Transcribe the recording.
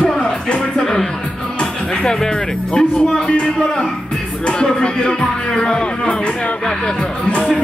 Tell me already. This one be the brother. Perfect, get him on here right, you know. No, we never got that.